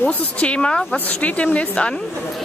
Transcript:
Großes Thema, was steht demnächst an?